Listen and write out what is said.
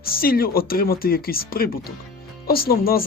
З ціллю отримати якийсь прибуток. Основна